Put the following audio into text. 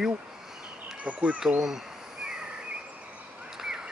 Какой-то он.